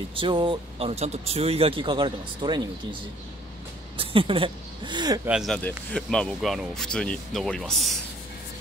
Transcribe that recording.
一応ちゃんと注意書き書かれてます。トレーニング禁止っていうね感じなんで、まあ僕は普通に登ります。